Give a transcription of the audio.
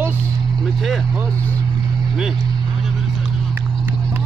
Mete, hos, me.